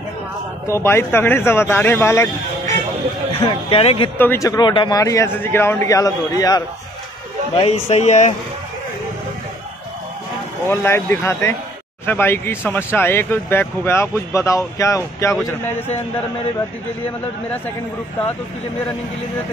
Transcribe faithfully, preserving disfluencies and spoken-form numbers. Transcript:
तो भाई तगड़े से बता रहे बालक, कह रहे खित्तों की चक्रोटा मारी, ऐसे ग्राउंड की हालत हो रही है यार। भाई सही है, और लाइव दिखाते हैं। भाई की समस्या है, एक बैक हो गया, कुछ बताओ क्या क्या कुछ। मैं जैसे अंदर मेरे भर्ती के लिए मतलब मेरा सेकंड ग्रुप था, तो उसके लिए मेरे रनिंग के लिए।